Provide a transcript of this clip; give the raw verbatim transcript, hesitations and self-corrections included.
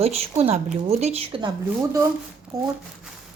На блюдечко, на блюдо. От.